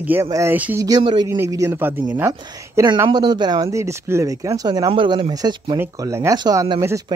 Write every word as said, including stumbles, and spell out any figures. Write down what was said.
Game SG gamer waiting video வந்து பார்த்தீங்கன்னா என்னோட நம்பர் வந்து இப்போ நான் வந்து டிஸ்பிளேல வைக்கிறேன். ஸோ அந்த நம்பருக்கு வந்து மெசேஜ் பண்ணி கொள்ளுங்க. ஸோ அந்த மெசேஜ் பண்ணி.